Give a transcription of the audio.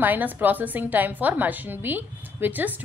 Minus processing time for machine B, which is